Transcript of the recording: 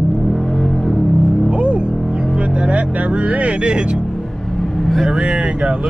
Oh, you put that rear end, didn't you? That rear end got a little.